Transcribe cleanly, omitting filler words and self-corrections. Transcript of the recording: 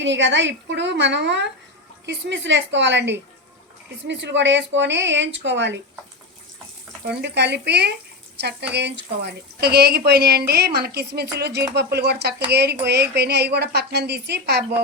కదా, ఇప్పుడు మనము కిస్మిస్లు వేసుకోవాలండి. కిస్మిస్లు కూడా వేసుకొని వేయించుకోవాలి. రెండు కలిపి చక్కగా వేయించుకోవాలి. చక్కగా వేగిపోయినాయండి మన కిస్మిస్లు, జీడిపప్పులు కూడా చక్కగా వేగిపోయినాయి. అవి కూడా పక్కన తీసి.